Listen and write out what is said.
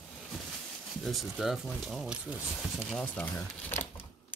This is definitely, oh, what's this? There's something else down here.